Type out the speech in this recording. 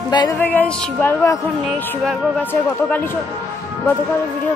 By the way guys, শিবার্গ এখন নেই, শিবার্গ গেছে গতকালই ভিডিও।